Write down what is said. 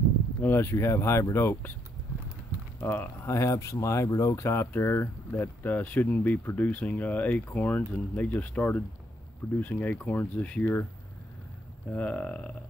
Unless you have hybrid oaks. I have some hybrid oaks out there that shouldn't be producing acorns, and they just started producing acorns this year.